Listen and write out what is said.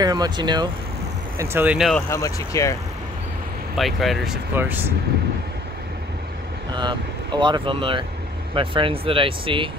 How much you know until they know how much you care. Bike riders, of course. A lot of them are my friends that I see.